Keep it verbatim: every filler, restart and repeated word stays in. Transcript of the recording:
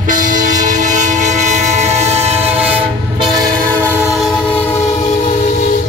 (no speech)